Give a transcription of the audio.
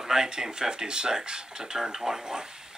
1956 to turn 21.